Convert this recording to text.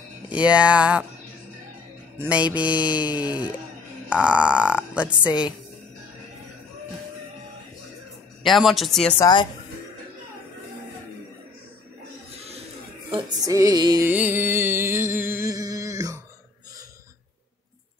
Yeah. Maybe. Let's see. Yeah, I'm watching CSI. Let's see.